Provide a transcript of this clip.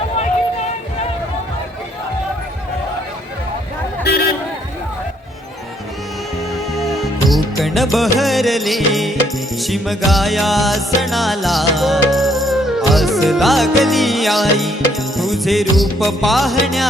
कोकण बहरले शिमगाया सणाला, आस लागली आई तुझे रूप पाहण्या.